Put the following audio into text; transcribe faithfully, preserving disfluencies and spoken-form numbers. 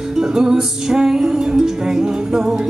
Loose change, banknotes.